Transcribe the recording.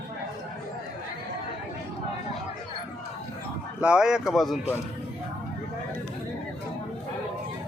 लावा एका बाजून तोंड.